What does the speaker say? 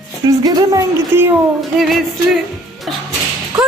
Rüzgar hemen gidiyor. Hevesli.